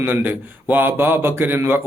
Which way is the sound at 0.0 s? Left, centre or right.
Right.